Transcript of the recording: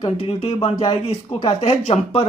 Continuity बन जाएगी। इसको कहते हैं जंपर।